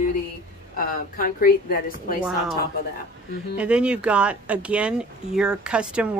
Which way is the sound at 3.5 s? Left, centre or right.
Centre.